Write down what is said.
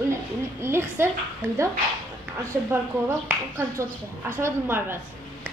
اللي خسر هيدا غنشبر الكرة ونبقى نشوط فيه 10 المرات.